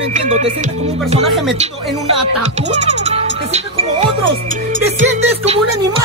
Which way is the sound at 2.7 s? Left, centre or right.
Right.